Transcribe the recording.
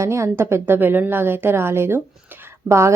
కానీ అంత పెద్ద బెలూన్ లాగా అయితే రాలేదు. బాగా.